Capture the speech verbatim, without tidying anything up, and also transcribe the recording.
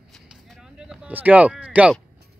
Let's go. Go.